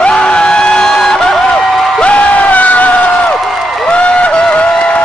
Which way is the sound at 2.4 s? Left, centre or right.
Left.